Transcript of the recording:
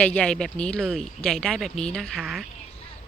ใหญ่ ๆ แบบนี้เลย ใหญ่ได้แบบนี้นะคะ